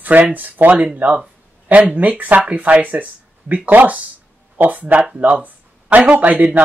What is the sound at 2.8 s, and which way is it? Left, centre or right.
Speech, right.